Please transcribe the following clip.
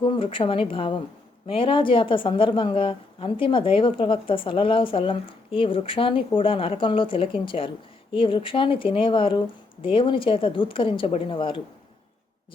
వృక్షమని భావం. మేరాజ్ యాత్ర సందర్భంగా అంతిమ దైవ ప్రవక్త సల్లల్లాహు అలైహి వసల్లం ఈ వృక్షాన్ని కూడా నరకంలో తిలకించారు. ఈ వృక్షాన్ని తినేవారు దేవుని చేత ధూత్కరించబడినవారు.